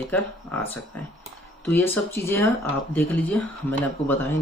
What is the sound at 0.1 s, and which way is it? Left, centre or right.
Speech, centre.